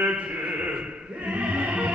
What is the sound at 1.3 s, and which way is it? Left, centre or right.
Music, right.